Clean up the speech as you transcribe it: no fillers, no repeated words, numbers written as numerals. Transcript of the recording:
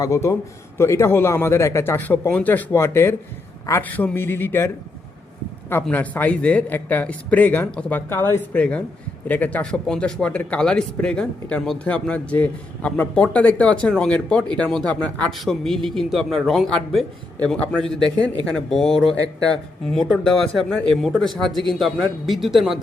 স্বাগতম। তো এটা হলো আমাদের একটা 450 ওয়াটের 800 মিলিলিটার আপনার সাইজের একটা স্প্রে গান অথবা কালার স্প্রে গান। এটা একটা 450 ওয়াটের কালার স্প্রে গান। এটার মধ্যে আপনার যে আপনার পটটা দেখতে পাচ্ছেন, রঙের পট, এটার মধ্যে আপনার 800 মিলি কিন্তু আপনার রং আটবে। এবং আপনারা যদি দেখেন এখানে বড় একটা মোটর দেওয়া আছে আপনার, এই মোটরের সাহায্যে কিন্তু আপনার বিদ্যুতের মাধ্যমে।